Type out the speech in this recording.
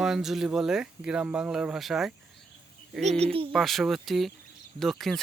নয়নজুলি বলে গ্রাম বাংলার ভাষায়। এই পার্শ্ববর্তী দক্ষিণ।